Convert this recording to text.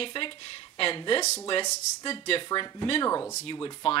And this lists the different minerals you would find.